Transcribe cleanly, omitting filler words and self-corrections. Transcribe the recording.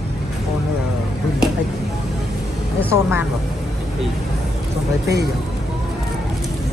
អូននេះ Win X នេះ0ម៉ានបង 2 022។